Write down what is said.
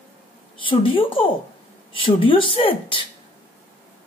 Should you go? Should you sit?